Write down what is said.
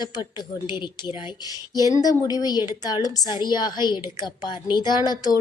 கஷ்டப்பட்டு கொண்டிருக்கிறாய். எந்த முடிவு எடுத்தாலும் சரியாக எடுக்கப்பார். நிதானத்தோடு.